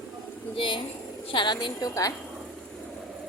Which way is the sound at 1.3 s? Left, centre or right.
Left.